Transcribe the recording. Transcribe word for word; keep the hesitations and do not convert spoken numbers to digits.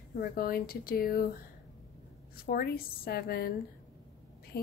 And we're going to do forty-seven pink.